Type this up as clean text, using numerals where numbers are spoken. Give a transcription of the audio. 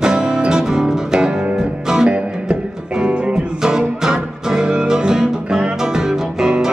(no speech)